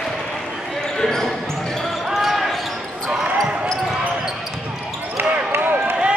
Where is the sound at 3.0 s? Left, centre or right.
Centre.